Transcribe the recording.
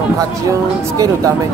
勝ち運つけるために。